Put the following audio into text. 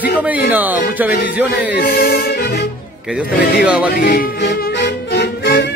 Medina, muchas bendiciones. Que Dios te bendiga, papi.